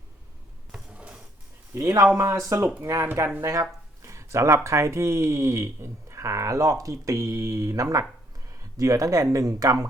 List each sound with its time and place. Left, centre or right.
0.7 s mechanisms: centre
1.7 s speech: right